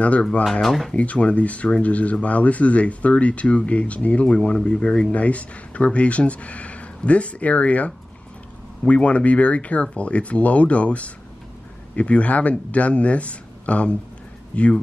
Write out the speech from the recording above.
Another vial. Each one of these syringes is a vial. This is a 32 gauge needle. We want to be very nice to our patients. This area, we want to be very careful. It's low dose. If you haven't done this, you